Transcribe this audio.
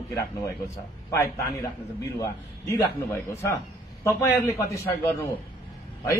बोकिराख्नु भएको छ, पाइप तानिराख्नु छ, बिरुवा दिइराख्नु भएको छ। तपाईँहरूले कति सहयोग गर्नुभयो है?